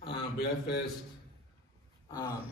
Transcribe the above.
Breakfast.